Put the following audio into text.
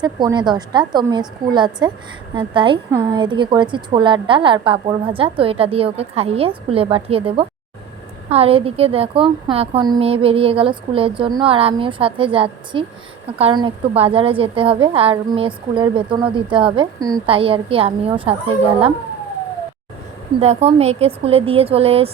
9:45। তো মেয়ে স্কুল আছে, তাই এদিকে করেছি ছোলার ডাল আর পাঁপড় ভাজা। তো এটা দিয়ে ওকে খাইয়ে স্কুলে পাঠিয়ে দেবো। আর এদিকে দেখো এখন মেয়ে বেরিয়ে গেল স্কুলের জন্য, আর আমিও সাথে যাচ্ছি, কারণ একটু বাজারে যেতে হবে আর মেয়ে স্কুলের বেতনও দিতে হবে, তাই আর কি আমিও সাথে গেলাম। দেখো মেয়েকে স্কুলে দিয়ে চলে।